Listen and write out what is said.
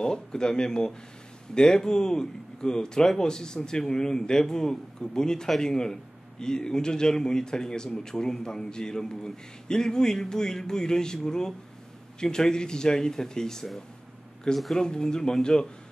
그다음에 뭐 내부 그 driver assistant에 보면은 내부 그 모니터링을 이 운전자를 모니터링해서 뭐 졸음 방지 이런 부분 일부 일부 일부 이런 식으로 지금 저희들이 디자인이 다 돼 있어요. 그래서 그런 부분들 먼저.